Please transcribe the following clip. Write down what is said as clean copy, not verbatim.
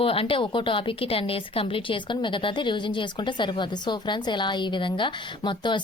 అంటే ఒక్కో టాపిక్కి 10 days complete చేసుకొని మిగతాది రివిజన్ చేసుకుంటే సరిపోతుంది. సో ఫ్రెండ్స్, ఇలా ఈ విధంగా మొత్తం.